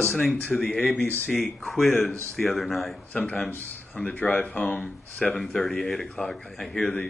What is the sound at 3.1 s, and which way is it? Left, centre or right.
Speech, left.